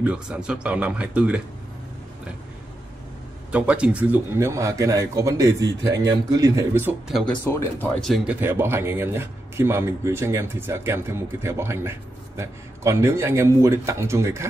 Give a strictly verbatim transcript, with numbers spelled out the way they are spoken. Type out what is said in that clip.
Được sản xuất vào năm hai tư đây. Đây. Trong quá trình sử dụng, nếu mà cái này có vấn đề gì thì anh em cứ liên hệ với shop theo cái số điện thoại trên cái thẻ bảo hành anh em nhé. Khi mà mình gửi cho anh em thì sẽ kèm theo một cái thẻ bảo hành này. Đấy. Còn nếu như anh em mua để tặng cho người khác.